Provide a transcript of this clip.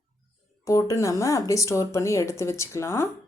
போட்டு நம்ம அப்படியே ஸ்டோர் பண்ணி எடுத்து வச்சுக்கலாம்.